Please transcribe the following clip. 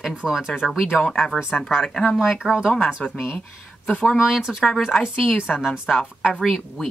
Influencers, or we don't ever send product. And I'm like, girl, don't mess with me. The 4 million subscribers, I see you send them stuff every week.